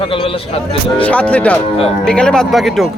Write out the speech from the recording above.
সকালবেলা 7 KG. 7 litre, বিকালে বাদ বাকি টুক।